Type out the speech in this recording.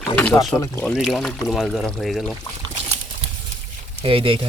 দর্শক, অলরেডি অনেকগুলো মাছ ধরা হয়ে গেল। এই দেখ।